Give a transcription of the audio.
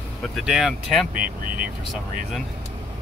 But the damn temp ain't reading for some reason.